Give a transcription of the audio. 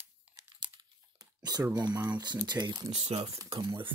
servo mounts and tape and stuff that come with